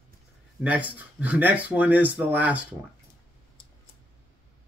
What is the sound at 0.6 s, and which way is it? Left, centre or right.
Speech, centre.